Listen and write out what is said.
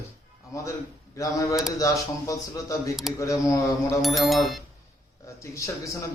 আমাদের গ্রামের বাড়িতে যা সম্পদ ছিল তা বিক্রি করে মোটামুটি আমার চিকিৎসার পিছনে।